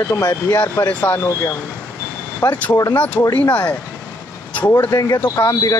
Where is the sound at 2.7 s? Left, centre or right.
Left.